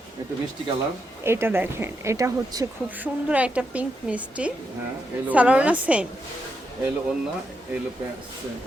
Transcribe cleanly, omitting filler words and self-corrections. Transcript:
এটা মিষ্টি কালার। এটা দেখেন, এটা হচ্ছে খুব সুন্দর একটা পিঙ্ক মিষ্টি। হ্যাঁ, এলো। সালোয়ার না সেম? এলো ওন্না, এলো।